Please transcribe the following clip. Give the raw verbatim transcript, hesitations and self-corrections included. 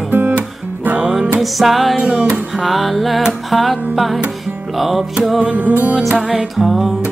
วอนให้สายลมผ่านและพัดไปปลอบโยนหัวใจของ